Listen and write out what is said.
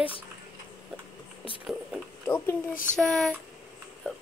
Let's go and open this.